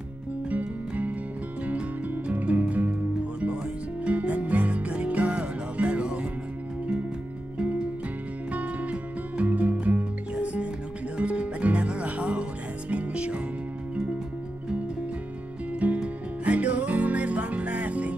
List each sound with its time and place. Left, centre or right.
0.5 s music: right
7.5 s music: right
16.0 s music: right